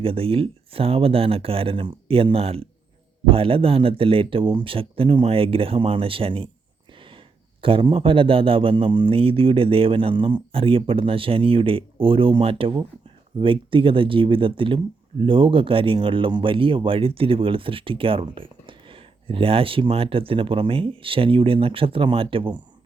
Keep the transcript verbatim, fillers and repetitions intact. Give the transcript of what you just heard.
ഗതിയിൽ സാവധാനക്കാരനും എന്നാൽ ഫലദാനത്തിൽ ഏറ്റവും ശക്തനുമായ ഗ്രഹമാണ് ശനി. കർമ്മഫലദാതാവെന്നും നീതിയുടെ ദേവനെന്നും അറിയപ്പെടുന്ന ശനിയുടെ ഓരോ മാറ്റവും വ്യക്തിഗത ജീവിതത്തിലും ലോകകാര്യങ്ങളിലും വലിയ വഴിത്തിരിവുകൾ സൃഷ്ടിക്കാറുണ്ട്. രാശിമാറ്റത്തിന് പുറമെ ശനിയുടെ നക്ഷത്രമാറ്റവും.